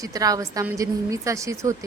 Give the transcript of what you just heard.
तर अवस्था म्हणजे नेहमीच अशीच होते.